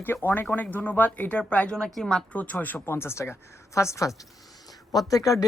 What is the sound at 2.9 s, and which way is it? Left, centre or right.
A woman's voice, left.